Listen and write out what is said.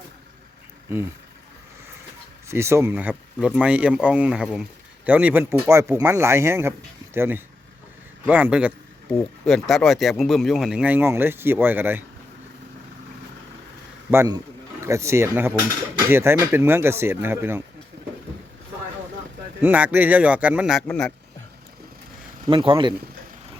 สีส้มนะครับ รถไม้เอี่ยมอ่องนะครับผมแถวนี้เพิ่นปลูกอ้อยปลูกมันหลายแห้งครับแถวนี้ ว่าหันเพิ่นก็ปลูกเอื้อนตัดอ้อยแตกบึ้มๆอยู่หันนี่ง่ายง่องเลยคีบอ้อยก็ได้ บ้านเกษตรนะครับผมประเทศไทยมันเป็นเมืองเกษตรนะครับพี่น้อง มันหนักเลยอย่าหยอกกันมันหนักมันหนัก มันของเล่น